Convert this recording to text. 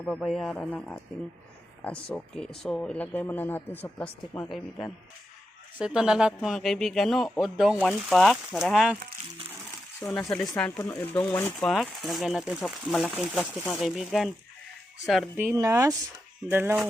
Babayaran ng ating asuki. So, ilagay muna natin sa plastic, mga kaibigan. So, ito na lahat, mga kaibigan, no? Udong 1 pack. Tara ha. So, nasa listahan po, no? Udong 1 pack. Lagay natin sa malaking plastic, mga kaibigan. Sardinas, dalawa.